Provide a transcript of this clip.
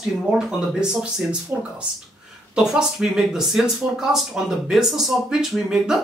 Involved on the basis of sales forecast. So first we make the sales forecast, on the basis of which we make the